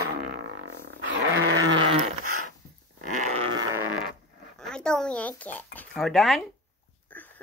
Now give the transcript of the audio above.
I don't like it. All done?